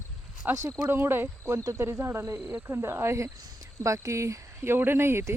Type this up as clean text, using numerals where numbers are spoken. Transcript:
अशी कुडमुड आहे, कोणत्या तरी झाडाला एखादं आहे, बाकी एवढे नाही आहे ते.